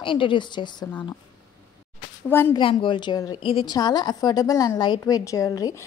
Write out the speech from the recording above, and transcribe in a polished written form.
Introduce చేస్తున్నాను. 1 gram gold jewellery. ఇది చాలా affordable and light weight jewellery.